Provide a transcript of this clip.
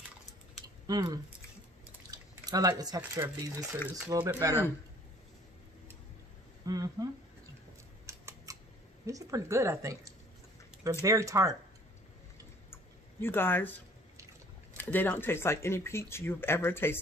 I like the texture of these. It's a little bit better. These are pretty good, I think. They're very tart. You guys, they don't taste like any peach you've ever tasted.